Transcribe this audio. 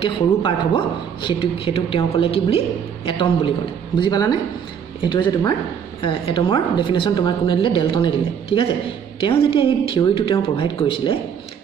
সৰু পাৰ্ট হ'ব, সেইটোক তেওঁ ক'লে কি বুলি? এটম বুলি ক'লে। বুজি পালানে? সেইটো হৈছে তোমাৰ এটমৰ ডেফিনেশ্যন। তোমাৰ কোনে দিলে? ডেল্টনে দিলে, ঠিক আছে। তেওঁ যেতিয়া এই থিয়ৰিটো তেওঁ প্ৰভাইড কৰিছিলে।